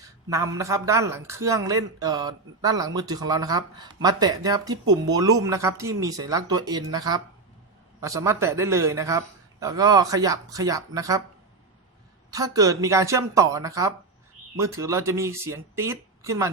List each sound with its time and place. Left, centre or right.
0.3 s speech: centre
12.3 s speech: centre